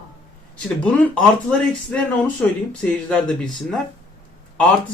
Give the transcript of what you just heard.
Şimdi bunun artıları eksileri ne onu söyleyeyim. Seyirciler de bilsinler. Artı.